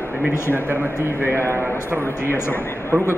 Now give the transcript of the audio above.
Alle medicine alternative, all'astrologia, insomma, qualunque.